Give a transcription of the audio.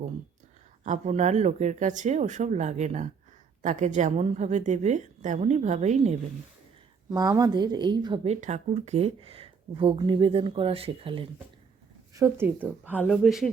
আপনার লোকের কাছে ওসব লাগে না, তাকে যেমনভাবে দেবে তেমনইভাবেই নেবেন। মা আমাদের এইভাবে ঠাকুরকে ভোগ নিবেদন করা শেখালেন। সত্যি তো ভালোবেসে।